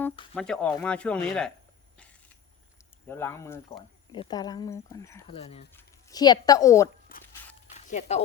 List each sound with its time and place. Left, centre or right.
0.0 s speech: centre
3.1 s speech: centre
7.9 s speech: centre